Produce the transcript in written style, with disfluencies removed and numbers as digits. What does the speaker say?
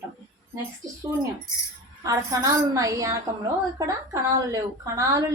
Next శూన్యం. ఆడ కణాలు ఉన్నాయి యానకంలో, ఇక్కడ కణాలు లేవు. కణాలు.